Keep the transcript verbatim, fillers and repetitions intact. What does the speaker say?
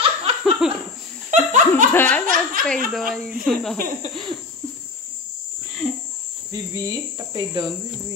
Não é que peidou aí do nada. Vivi, tá peidando, Vivi.